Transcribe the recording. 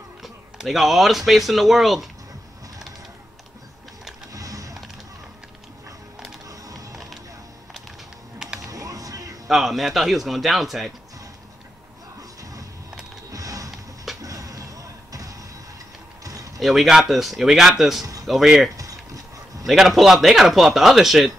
They got all the space in the world. Oh man, I thought he was going down tech. Yeah, we got this. Yeah, we got this. Over here. They gotta pull out the other shit.